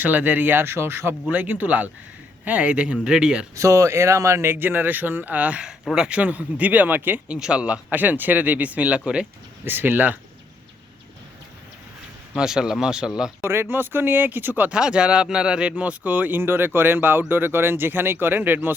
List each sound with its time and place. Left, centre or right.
0.0 s speech: right
1.3 s speech: right; by 3.4 s centre
3.5 s speech: right
4.5 s speech: right
7.3 s speech: centre
7.6 s speech: right
9.6 s speech: right
12.4 s speech: centre
13.4 s speech: right
14.7 s speech: centre; by 18.7 s right